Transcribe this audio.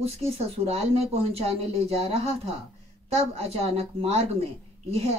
उसकी ससुराल में पहुंचाने ले जा रहा था, तब अचानक मार्ग में यह